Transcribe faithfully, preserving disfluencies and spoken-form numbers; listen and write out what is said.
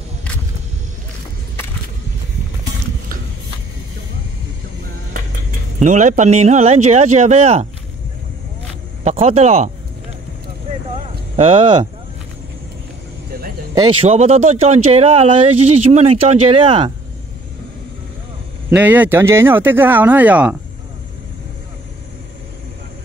Nó lấy bằng nhìn hả, lấy chế chế bây à, bạc khó tới rồi. Ờ, ê, sửa bao tao tôi chọn chế đó là chỉ chỉ mình chọn chế đấy à. Này chọn chế nhau tới cái hào nó rồi.